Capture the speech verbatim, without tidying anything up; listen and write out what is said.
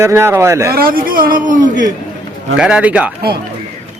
പറഞ്ഞ അറുപതല്ലേ? പരാതിക്ക് വേണോ നിങ്ങക്ക്? കരാതിക്കാ. ആ.